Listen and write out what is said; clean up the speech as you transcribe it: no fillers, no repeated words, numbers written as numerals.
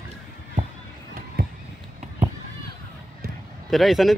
Tera isan.